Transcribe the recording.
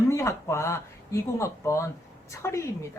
전미학과 20학번 철이입니다.